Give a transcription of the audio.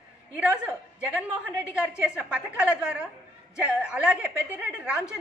ఈరోజు జగన్మోహన్ రెడ్డి గారు చేసిన పథకాల ద్వారా అలాగే పెద్దిరెడ్డి రామచంద్ర.